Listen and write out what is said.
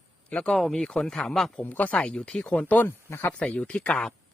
แล้วก็มีคนถามว่าผมก็ใส่อยู่ที่โคนต้นนะครับ ใส่อยู่ที่กาบ